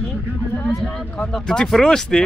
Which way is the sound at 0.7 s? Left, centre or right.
Centre.